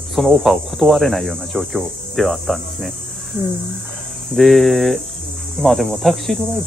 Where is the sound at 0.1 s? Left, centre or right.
Centre.